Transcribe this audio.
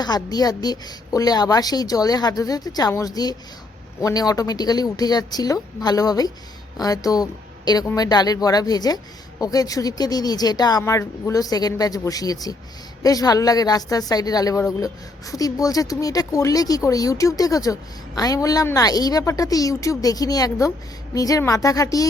হাত দিয়ে হাত দিয়ে করলে আবার সেই জলে হাত ধুতে ধুতে চামচ দিয়ে মানে অটোমেটিক্যালি উঠে যাচ্ছিলো ভালোভাবেই। তো এরকমভাবে ডালের বড়া ভেজে ওকে সুদীপকে দিয়ে দিয়েছি। এটা আমারগুলো সেকেন্ড ব্যাচ বসিয়েছি। বেশ ভালো লাগে রাস্তার সাইডে ডালের বড়াগুলো। সুদীপ বলছে তুমি এটা করলে কি করে, ইউটিউব দেখেছো? আমি বললাম না, এই ব্যাপারটাতে ইউটিউব দেখিনি, একদম নিজের মাথা খাটিয়ে।